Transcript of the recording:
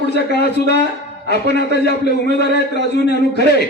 पुढच्या काळात सुद्धा आपण आता जे आपले उमेदवार आहेत राजू ज्ञानू खरे.